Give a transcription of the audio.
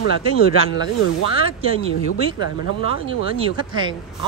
Là cái người rành là cái người quá chơi nhiều hiểu biết rồi, mình không nói, nhưng mà nhiều khách hàng họ.